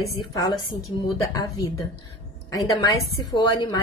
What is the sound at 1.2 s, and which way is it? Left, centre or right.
Speech, centre.